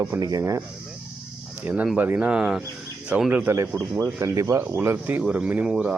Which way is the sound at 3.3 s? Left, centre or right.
Right.